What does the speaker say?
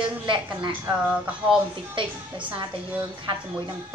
យើងលក្ខណៈក្រហមតិចតិច ដោយសារតែយើងខាត់ជាមួយនឹង